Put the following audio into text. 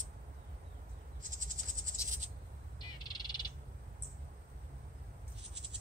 (no speech)